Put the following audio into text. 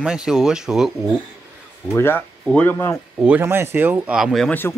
Amanheceu hoje, hoje amanheceu, a mulher amanheceu com.